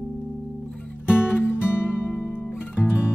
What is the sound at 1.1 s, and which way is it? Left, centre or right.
Music, left.